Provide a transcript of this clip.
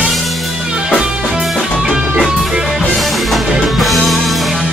(no speech)